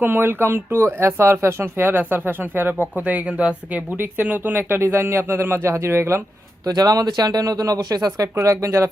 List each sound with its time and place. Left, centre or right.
0.0 s speech: right
6.7 s a man's voice: right
8.4 s speech: right